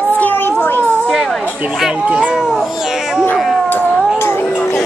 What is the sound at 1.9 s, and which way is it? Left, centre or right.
Speech, centre.